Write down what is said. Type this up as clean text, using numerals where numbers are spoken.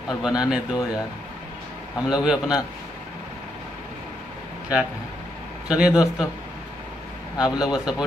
और बनाने दो यार, हम लोग भी अपना क्या कहें। चलिए दोस्तों, आप लोग बस सपोर्ट।